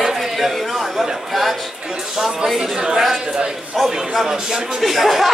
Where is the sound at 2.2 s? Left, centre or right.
Centre.